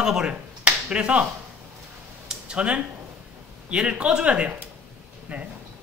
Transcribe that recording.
버려요. 그래서 저는 얘를 꺼줘야 돼요. 네.